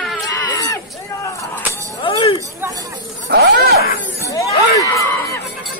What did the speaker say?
ఆ!